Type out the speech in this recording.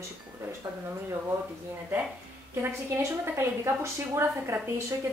Που τέλος πάντων νομίζω εγώ ότι γίνεται. Και θα ξεκινήσω με τα καλλυντικά που σίγουρα θα κρατήσω και